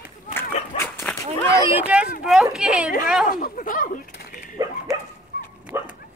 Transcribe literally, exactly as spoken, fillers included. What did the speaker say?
Oh no, you just broke it, bro.